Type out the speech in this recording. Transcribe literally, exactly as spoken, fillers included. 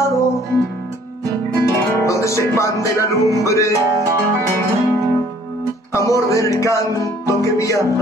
Donde se expande la lumbre, amor del canto que viaja.